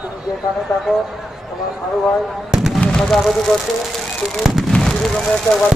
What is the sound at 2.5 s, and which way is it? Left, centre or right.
Fireworks, centre.